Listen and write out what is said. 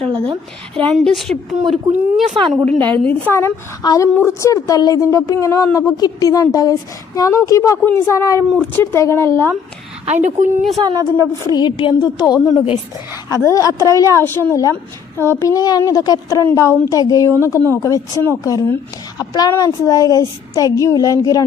ഉള്ളത്. രണ്ട് സ്ട്രിപ്പും ഒരു കുഞ്ഞു സാധനം കൂടി ഉണ്ടായിരുന്നു. ഇത് സാധനം ആരും മുറിച്ചെടുത്തല്ല, ഇതിന്റെ ഒപ്പം ഇങ്ങനെ വന്നപ്പോൾ കിട്ടിയതാണ് കേട്ടോ ഗൈസ്. ഞാൻ നോക്കിയപ്പോൾ ആ കുഞ്ഞു സാധനം ആരും മുറിച്ചെടുത്തേക്കണെല്ലാം, അതിന്റെ കുഞ്ഞു സാധനം അതിന്റെ ഒപ്പം ഫ്രീ കിട്ടിയെന്ന് തോന്നുന്നു ഗൈസ്. അത് അത്ര വലിയ ആവശ്യമൊന്നുമില്ല. പിന്നെ ഞാൻ ഇതൊക്കെ എത്ര ഉണ്ടാവും, തികയുമോ എന്നൊക്കെ വെച്ച് നോക്കുമായിരുന്നു. അപ്പോഴാണ് മനസ്സിലായത് ഗൈസ്, തികയൂല. എനിക്ക്.